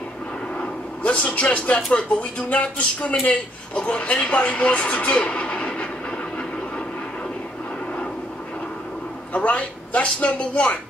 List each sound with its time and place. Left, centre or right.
0.6 s vehicle: left
1.9 s speech: left
9.3 s speech: left